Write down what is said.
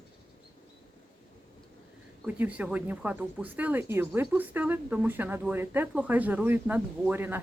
Котів сьогодні в хату впустили і випустили, тому що на дворі тепло, хай жирують на дворі. На